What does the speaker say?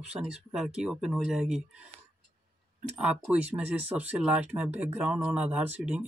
Option इस प्रकार की ओपन हो जाएगी। आपको इसमें से सबसे लास्ट में background on Aadhaar seeding.